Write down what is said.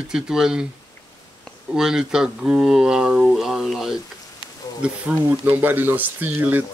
It when it a grow or like the fruit, nobody no steal it.